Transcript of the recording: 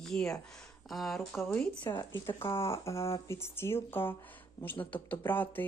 Є рукавиця і така підстілка, можна, тобто, брати.